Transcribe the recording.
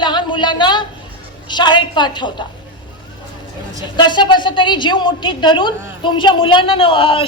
लहान मुलांना शाळेत पाठवता. कसं बसं तरी जीव मुठीत धरून तुमच्या मुलांना.